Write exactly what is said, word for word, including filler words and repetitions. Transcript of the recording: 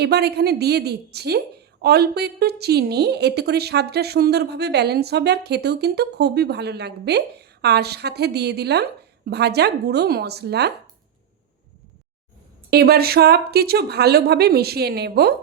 এবার এখানে দিয়ে দিচ্ছি অল্প একটু চিনি, এতে করে স্বাদটা সুন্দরভাবে ব্যালেন্স হবে আর খেতেও কিন্তু খুবই ভালো লাগবে। আর সাথে দিয়ে দিলাম ভাজা গুঁড়ো মশলা। এবার সব কিছু ভালোভাবে মিশিয়ে নেব।